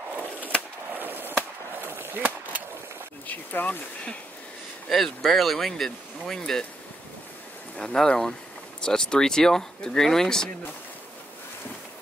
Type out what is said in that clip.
And she found it. It just barely winged it. Got another one. So that's three teal, the green wings.